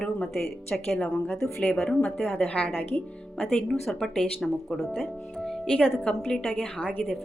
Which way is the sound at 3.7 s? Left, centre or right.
Centre.